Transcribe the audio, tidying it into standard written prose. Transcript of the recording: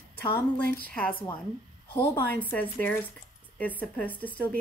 Tom Lynch has one. Holbein says theirs is supposed to still be